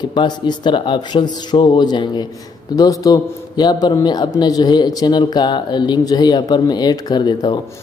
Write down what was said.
पास इस तरह options show हो जाएंगे। तो दोस्तों यहाँ पर मैं अपने जो है चैनल का लिंक जो है यहाँ पर मैं ऐड कर देता हूँ।